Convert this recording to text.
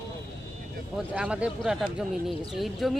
আমাদের পুরাটার জমি নিয়ে গেছে। এই জমি।